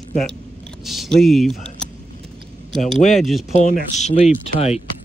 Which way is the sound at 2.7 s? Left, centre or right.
Centre.